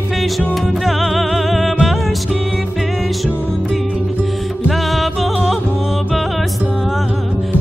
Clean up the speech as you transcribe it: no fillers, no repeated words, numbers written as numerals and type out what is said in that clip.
فشوندم، اشکی فشوندی، لبامو بستم.